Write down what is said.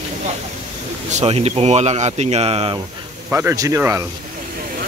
So hindi po mawala ang ating Father General.